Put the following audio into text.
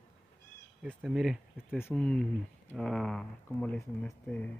Este, mire, este es un, ¿cómo le dicen? Este.